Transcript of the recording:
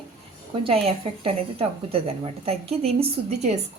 కొంచెం ఆ ఎఫెక్ట్ అనేది తగ్గుతుంది అనమాట. తగ్గి దీన్ని శుద్ధి చేసుకో.